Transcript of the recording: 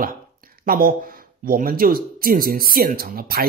了。那么我们就进行现场的拍。